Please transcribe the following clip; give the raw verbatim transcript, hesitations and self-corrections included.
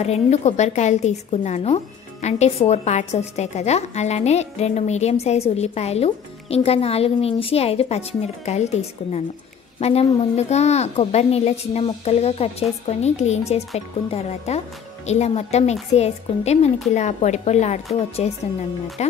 రెండు కొబ్బరికాయలు తీసుకున్నాను, అంటే ఫోర్ పార్ట్స్ వస్తాయి కదా. అలానే రెండు మీడియం సైజ్ ఉల్లిపాయలు, ఇంకా నాలుగు నుంచి ఐదు పచ్చిమిరపకాయలు తీసుకున్నాను. మనం ముందుగా కొబ్బరిని ఇలా చిన్న ముక్కలుగా కట్ చేసుకొని క్లీన్ చేసి పెట్టుకున్న తర్వాత ఇలా మొత్తం మిక్సీ వేసుకుంటే మనకి ఇలా పొడి పొడిలాడుతూ వచ్చేస్తుంది అనమాట.